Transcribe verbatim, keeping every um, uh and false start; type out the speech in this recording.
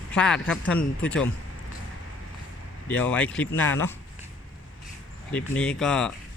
พลาดครับท่านผู้ชม เดี๋ยวไว้คลิปหน้าเนาะ คลิปนี้ก็